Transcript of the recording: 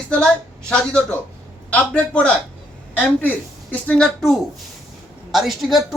নিচতলায় Sajid auto. Update product এমটির Stinger 2, আর Stinger 2।